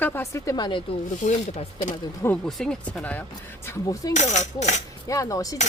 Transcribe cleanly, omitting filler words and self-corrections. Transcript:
아까 봤을 때만 해도, 우리 고객님들 봤을 때만 해도 너무 못생겼잖아요. 자, 못생겨갖고 야, 너 시집.